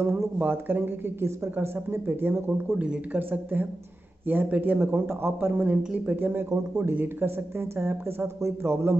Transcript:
हम लोग बात करेंगे कि किस प्रकार से अपने पेटीएम अकाउंट को डिलीट कर सकते हैं। यह पेटीएम अकाउंट आप permanently Paytm account को डिलीट कर सकते हैं, चाहे आपके साथ कोई प्रॉब्लम।